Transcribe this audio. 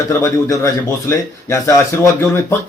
छत्रपती उदयनराजे भोसले यांचा आशीर्वाद घेऊन मी फक्त.